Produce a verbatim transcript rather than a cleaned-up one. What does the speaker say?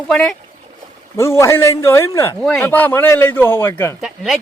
પડે. બધું વહી લઈને દો એમ ને? હોય. અને પા મને લઈ દો હોય કણ. લઈ.